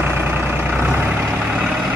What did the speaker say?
(no speech)